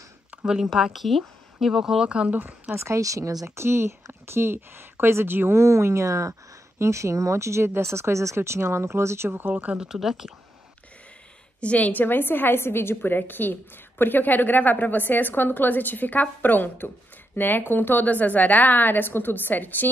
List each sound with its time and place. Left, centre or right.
0.7 s speech: centre
2.0 s speech: right
2.7 s speech: right
5.6 s speech: right
6.8 s speech: right
8.4 s speech: right
9.8 s speech: centre
11.6 s a woman's voice: left